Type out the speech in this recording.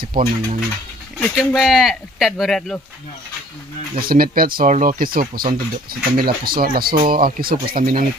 Pon nang nang. Itum ke tet barat lo. Jasemet pet so-arlo keso puson do sitame lapuson laso akeso pusitame nangli.